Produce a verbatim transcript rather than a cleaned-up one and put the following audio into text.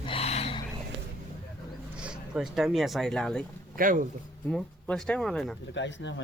First time या साईडला आलोय. काय बोलतो? मग फर्स्ट टाइम आलोय ना. काहीच नाही.